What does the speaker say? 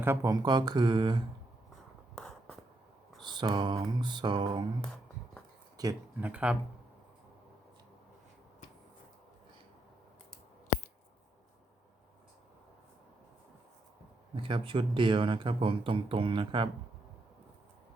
ครับผมก็คือ 2 2 7 นะครับ นะครับชุดเดียวนะครับผมตรงๆนะครับ